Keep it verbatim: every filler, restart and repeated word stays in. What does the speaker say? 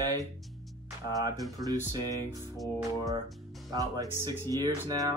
Uh, I've been producing for about like six years now.